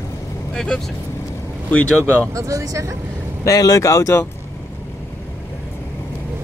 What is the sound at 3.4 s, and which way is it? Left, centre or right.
Speech, left.